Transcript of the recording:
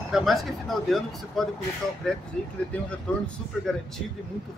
Ainda mais que é final de ano, você pode colocar o Creps aí, que ele tem um retorno super garantido e muito